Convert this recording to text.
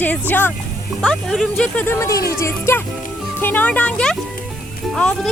Can. Bak örümcek adamı deneyeceğiz. Gel. Kenardan gel. Aa, bu da